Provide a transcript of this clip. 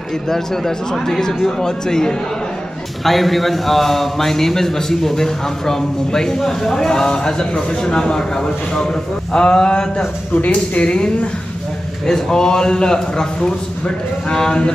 इधर से उधर से सब जगह से व्यू बहुत सही है। Hi everyone, my name is Waseem Bhobe. I'm from Mumbai. As a profession, I'm a travel photographer. Today's terrain is all rough roads bit and